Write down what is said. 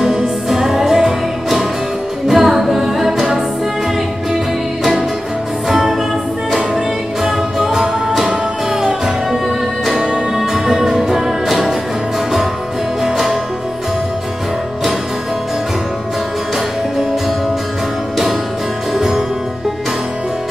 Disserem que nada é pra sempre, saiba sempre que o amor é.